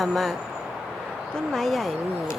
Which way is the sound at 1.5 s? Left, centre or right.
Centre.